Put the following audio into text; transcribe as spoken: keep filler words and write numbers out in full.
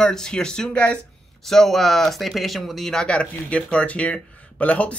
Cards here soon, guys. So uh, stay patient with me. You know, I got a few gift cards here, but I hope to